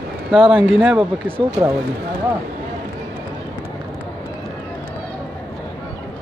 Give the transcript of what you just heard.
دا رنګینه به پکې څوک راولي؟